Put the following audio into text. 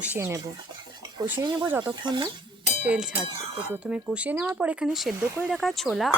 কষিয়ে নেব যতক্ষণ না তেল ছাড়ছে। তো প্রথমে কষিয়ে নেওয়ার পর এখানে সেদ্ধ করে রাখা ছোলা।